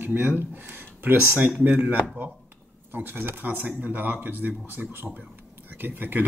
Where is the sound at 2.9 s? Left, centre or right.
Right.